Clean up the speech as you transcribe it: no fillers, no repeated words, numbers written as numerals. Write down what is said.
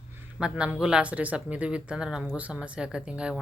ಮತ್ತು ನಮಗೂ ಲಾಸ್ ರೀ, ಸ್ವಲ್ಪ ಮಿದು ಬಿತ್ತಂದ್ರೆ ನಮಗೂ ಸಮಸ್ಯೆ ಆಕತಿ. ಹಿಂಗಾಗಿ.